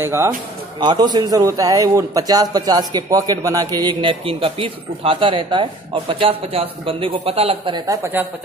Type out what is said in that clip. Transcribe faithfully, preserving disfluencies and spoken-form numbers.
Auto sensor होता है वो पचास पचास के पॉकेट बना के एक नैपकिन का पीस उठाता रहता है और पचास पचास बंदे को पता लगता रहता है पचास पचास।